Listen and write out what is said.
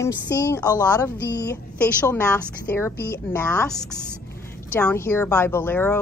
I'm seeing a lot of the facial mask therapy masks down here by Bolero.